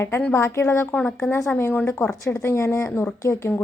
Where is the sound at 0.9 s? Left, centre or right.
Left.